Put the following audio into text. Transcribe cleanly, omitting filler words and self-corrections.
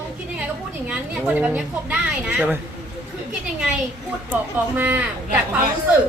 คิดยังไงก็พูดอย่างนั้นเนี่ยคนแบบนี้คบได้นะ ใช่ไหม คือคิดยังไงพูดบอกออกมาจากความรู้สึก